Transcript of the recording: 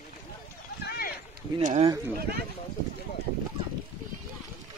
Ina.